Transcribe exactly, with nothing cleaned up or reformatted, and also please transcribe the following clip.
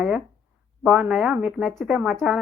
బాగున్నాయా? మీకు నచ్చితే మా ఛానల్.